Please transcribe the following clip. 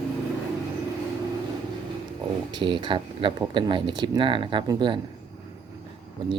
โอเคครับ แล้วพบกันใหม่ในคลิปหน้านะครับเพื่อนๆ วันนี้